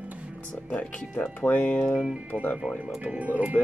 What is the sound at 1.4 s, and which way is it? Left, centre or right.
Speech, left.